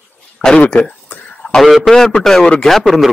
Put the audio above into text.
அறிவுக்கு. அவர் எப்பேற்பட்ட ஒரு கேப் இருந்திருக்கும்.